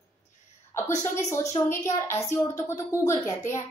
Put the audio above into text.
अब कुछ लोग ये सोच रहे होंगे कि यार ऐसी औरतों को तो कूगर कहते हैं।